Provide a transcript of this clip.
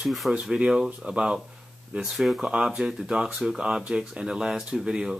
Two first videos about the spherical object, the dark spherical objects, and the last two videos.